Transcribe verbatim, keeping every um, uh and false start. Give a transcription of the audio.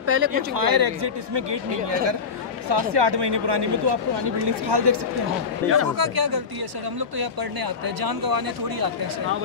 पहले coaching fire exit इसमें gate नहीं है। अगर सात से आठ महीने पुरानी में तो आप पुरानी बिल्डिंग का हाल देख सकते हैं। लोगों का क्या गलती है सर, हम लोग तो यहाँ पढ़ने आते हैं, जान गंवाने थोड़ी आते हैं सर।